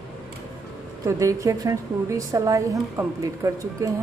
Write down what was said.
तो देखिए फ्रेंड्स, पूरी सिलाई हम कंप्लीट कर चुके हैं।